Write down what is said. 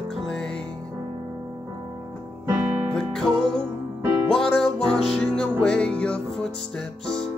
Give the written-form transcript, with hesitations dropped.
Clay. The cold water washing away your footsteps.